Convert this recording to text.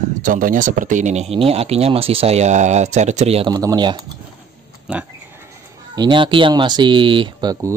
Contohnya seperti ini nih. Ini akinya masih saya charger ya teman-teman ya. Nah, ini aki yang masih bagus.